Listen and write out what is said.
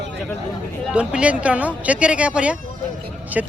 दोन पिल्ले आहेत मित्रांनो. शेतकरी काय व्यापारी? शेत.